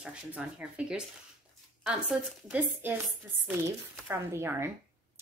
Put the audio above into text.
Instructions on here, figures. So this is the sleeve from the yarn.